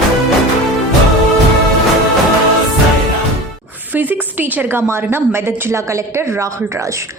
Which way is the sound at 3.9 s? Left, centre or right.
Right.